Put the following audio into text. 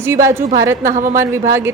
બીજી બાજુ ભારતના હવામાન વિભાગે.